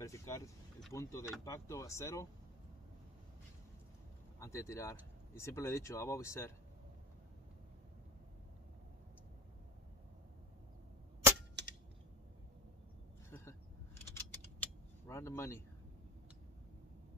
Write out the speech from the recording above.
Verificar el punto de impacto a cero antes de tirar. Y siempre le he dicho, I've always said, random money.